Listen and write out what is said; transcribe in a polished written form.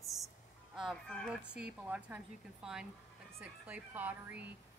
For real cheap. A lot of times you can find, like I said, clay pottery.